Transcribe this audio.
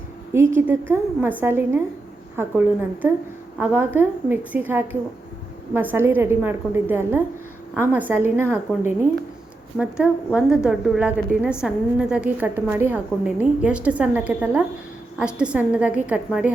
ಈಗ ಇದಕ್ಕೆ ಮಸಾಲೆನ ಹಾಕೊಳ್ಳೋಣಂತ. ಆವಾಗ ಮಿಕ್ಸಿಗೆ ಹಾಕಿ ಮಸಾಲೆ ರೆಡಿ ಮಾಡ್ಕೊಂಡಿದ್ದೆ ಅಲ್ಲ, ಆ ಮಸಾಲೆನ ಹಾಕ್ಕೊಂಡೀನಿ. ಮತ್ತು ಒಂದು ದೊಡ್ಡ ಉಳ್ಳಾಗಡ್ಡಿನ ಸಣ್ಣದಾಗಿ ಕಟ್ ಮಾಡಿ ಹಾಕ್ಕೊಂಡೀನಿ. ಎಷ್ಟು ಸಣ್ಣ ಆಕೈತಲ್ಲ ಅಷ್ಟು ಸಣ್ಣದಾಗಿ ಕಟ್ ಮಾಡಿ.